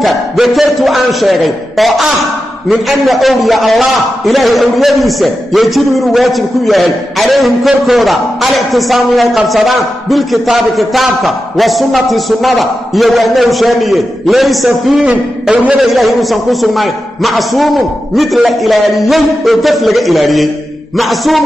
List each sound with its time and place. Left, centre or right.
0.0 s a man's voice: centre
15.5 s a man's voice: centre
15.8 s a man's voice: centre